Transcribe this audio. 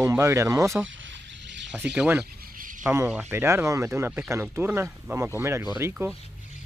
Un bagre hermoso. Así que bueno, vamos a esperar, vamos a meter una pesca nocturna, vamos a comer algo rico.